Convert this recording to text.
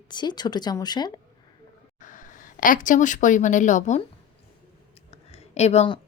ছোটো চামচের 1 চামচ পরিমাণে লবণ এবং